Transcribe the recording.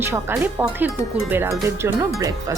সকালে পথের কুকুর বেড়ালদের জন্য ব্রেকফাস্ট।